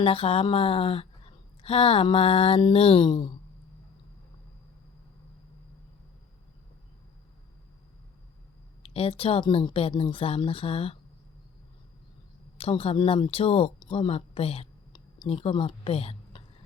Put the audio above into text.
นะคะมา5มา1แอดชอบ1813นะคะ ทองคำนำโชคก็มา8นี่ก็มา8